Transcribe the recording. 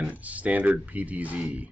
Standard PTZ.